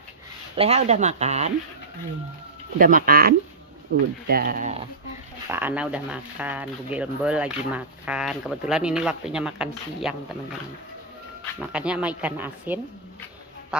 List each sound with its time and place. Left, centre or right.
0.6 s speech: centre
2.8 s speech: right
5.5 s speech: centre
11.6 s speech: centre